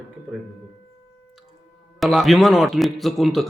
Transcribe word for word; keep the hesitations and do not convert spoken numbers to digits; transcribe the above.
टक्के प्रयत्न करू. मला अभिमान वाटतो तुमचं कोणतं?